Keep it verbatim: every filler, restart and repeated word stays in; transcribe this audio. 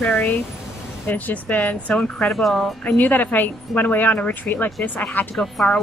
It's just been so incredible. I knew that if I went away on a retreat like this, I had to go far away.